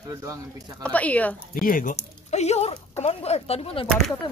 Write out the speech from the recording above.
Lu doang yang pizza kalah. Apa iya? Iya, gua. Oh iya, kemarin gua tadi gua nanya Pak Adi katanya.